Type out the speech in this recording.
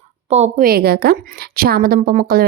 పోపు వేగాక చామదుంప ముక్కలు.